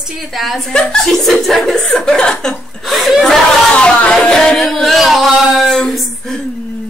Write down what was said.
2000. She's a dinosaur. Little arms.